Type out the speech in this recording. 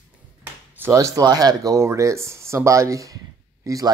So I just thought I had to go over this. Somebody, he's like,